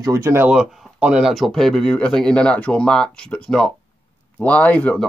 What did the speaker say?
Joey Janela on an actual pay-per-view. I think in an actual match that's not live, not